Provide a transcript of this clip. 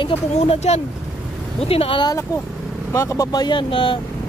Ka po muna dyan. Buti naalala ko, mga kababayan, na.